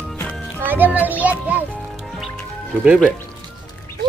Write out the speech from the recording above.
Ada melihat guys. Tuh bebek.